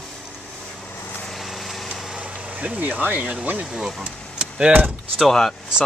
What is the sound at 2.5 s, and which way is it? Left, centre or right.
Speech, right.